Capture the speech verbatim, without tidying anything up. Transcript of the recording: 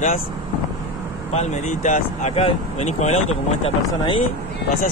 Palmeritas, acá venís con el auto como esta persona ahí, pasás.